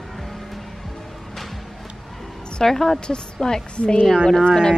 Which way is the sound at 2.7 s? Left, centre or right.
Centre.